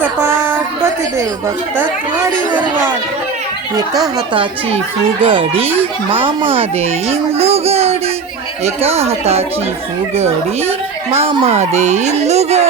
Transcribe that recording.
सपाट, पतिदेव बघतात वाडीवर वाट. एका हाताची फुगडी, मामा देईन लुगडी. एका हाताची फुगडी, मामा देईन लुगडी.